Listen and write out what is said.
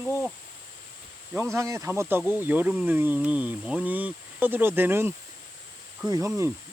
거 영상에 담았다고 여름능이니 뭐니 떠들어대는 그 형님.